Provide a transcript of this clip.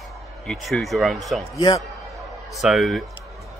You choose your own song. Yep. So.